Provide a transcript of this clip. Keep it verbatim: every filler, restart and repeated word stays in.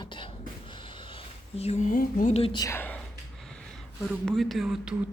Йому будуть робити отут.